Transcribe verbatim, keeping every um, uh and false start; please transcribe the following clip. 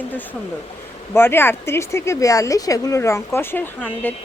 কিন্তু সুন্দর। বডি আটত্রিশ থেকে বিয়াল্লিশ, এগুলো রং কষের হান্ড্রেড।